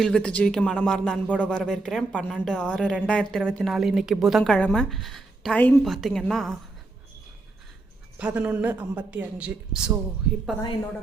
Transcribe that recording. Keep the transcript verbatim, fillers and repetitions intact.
With ஜீவிக்க மனமார்ந்த அன்போடு வரவேற்கிறேன். பன்னெண்டு ஆறு ரெண்டாயிரத்தி இருபத்தி நாலு, இன்றைக்கி புதன்கிழமை. டைம் பார்த்திங்கன்னா பதினொன்று ஐம்பத்தி அஞ்சு. ஸோ இப்போ தான் என்னோடய.